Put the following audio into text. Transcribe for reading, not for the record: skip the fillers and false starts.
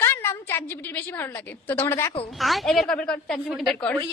কার নাম চ্যাট জিপিটির বেশি ভালো লাগে? তো তোমরা দেখো। এই বের কর, বের কর, চ্যাট জিপিটি বের কর।